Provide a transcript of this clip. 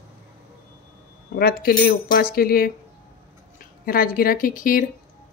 व्रत के लिए, उपवास के लिए राजगिरा की खीर।